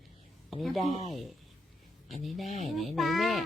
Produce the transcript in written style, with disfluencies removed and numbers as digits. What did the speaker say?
อันนี้ได้ อันนี้ได้ไหนไหนแม่